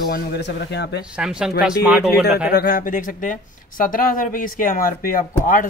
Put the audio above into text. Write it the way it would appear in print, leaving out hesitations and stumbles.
Oven वगैरह सब रखे हैं यहाँ पे। सैमसंग का स्मार्ट ओवन रखा है। रखा है यहाँ पे, देख सकते हैं। 17,000 रुपये की इसकी MRP, आपको 8।